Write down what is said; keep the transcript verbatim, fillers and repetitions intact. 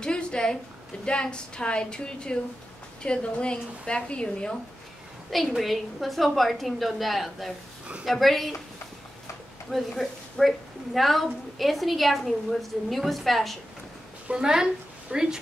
Tuesday, the Dunks tied two to two to the Ling. Back to you, Neil. Thank you, Brady. Let's hope our team don't die out there. Now, Brady, with now Anthony Gaffney with the newest fashion. For men, reach.